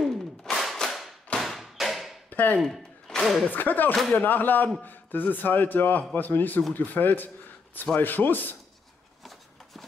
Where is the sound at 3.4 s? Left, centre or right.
Left.